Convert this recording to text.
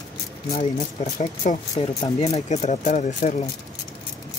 Nadie es perfecto, pero también hay que tratar de serlo.